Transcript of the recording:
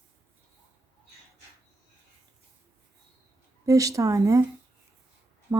5 tane.